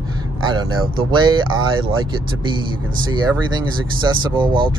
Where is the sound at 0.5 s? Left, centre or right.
Centre.